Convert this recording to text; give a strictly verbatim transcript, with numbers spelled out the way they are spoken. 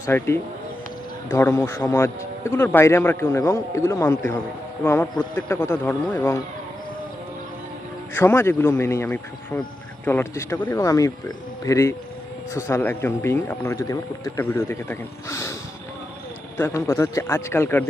Society, ধর্ম, সমাজ এগুলোর বাইরে আমরা কেউ না এবং এগুলো মানতে হবে। এবং আমার প্রত্যেকটা কথা ধর্ম এবং সমাজ এগুলো মেনেই আমি সবসময় চলার চেষ্টা করি এবং আমি ভেরি সোশ্যাল একজন বিং, আপনারা যদি আমার প্রত্যেকটা ভিডিও দেখে থাকেন। তো এখন কথা হচ্ছে আজকালকার।